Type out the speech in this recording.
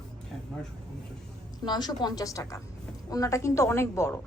হ্যাঁ, 950। 950 টাকা। ওড়নাটা কিন্তু অনেক বড়।